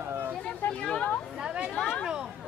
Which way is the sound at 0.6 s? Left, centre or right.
Left.